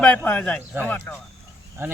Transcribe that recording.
ભાઈ પાસે જાય.